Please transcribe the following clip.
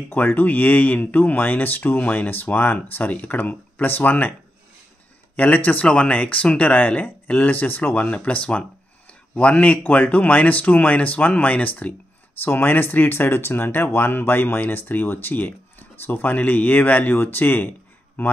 Equal to a into -2 -1, sorry ఇక్కడ plus 1, ఎల్హెచ్ఎస్లో 1, X ఉంటే రాయాలి, ఎల్హెచ్ఎస్లో 1 plus 1, 1 equal to -2 -1 -3. So -3 ఇటు సైడ్ వచ్చిందంటే 1 బై -3 వచ్చి ఏ. So finally A value వచ్చి.